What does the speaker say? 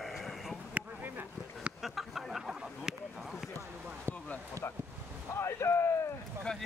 Добре. Отак. Айде!